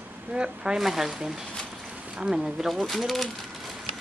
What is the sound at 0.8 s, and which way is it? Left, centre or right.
Speech, centre.